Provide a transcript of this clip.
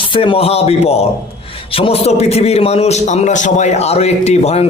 আসছে মহাবিপদ। সমস্ত পৃথিবীর মানুষ আমরা সবাই আরও একটি ভয়ঙ্কর।